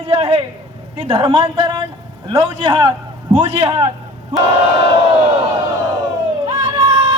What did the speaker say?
जी आहे ती धर्मांतरण, लव जिहाद, भू जिहाद.